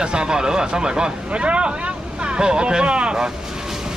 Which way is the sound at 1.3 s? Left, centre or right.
Right.